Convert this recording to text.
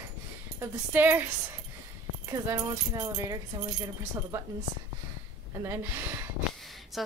Up the stairs, because I don't want to take the elevator because I was going to press all the buttons. And then, so.